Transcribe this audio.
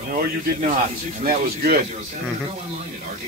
No, you did not. And that was good.